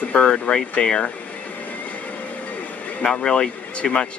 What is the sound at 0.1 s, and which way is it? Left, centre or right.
Speech, left.